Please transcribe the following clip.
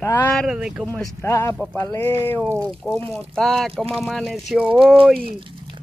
Tarde, ¿cómo está, Papaleo? ¿Cómo está? ¿Cómo amaneció hoy?